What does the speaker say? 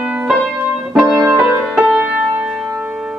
(no speech)